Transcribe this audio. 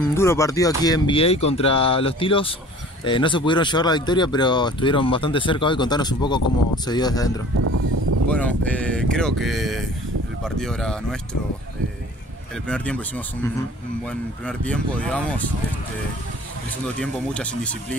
Un duro partido aquí en BA contra los Tilos. No se pudieron llevar la victoria, pero estuvieron bastante cerca hoy. Contanos un poco cómo se dio desde adentro. Bueno, creo que el partido era nuestro. El primer tiempo hicimos un buen primer tiempo, digamos. El segundo tiempo muchas indisciplinas.